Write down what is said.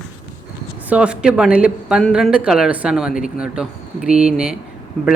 Soft ബണ്ണിൽ 12 കളേഴ്സാണ് വന്നിരിക്കുന്നത് കേട്ടോ. ഗ്രീന്,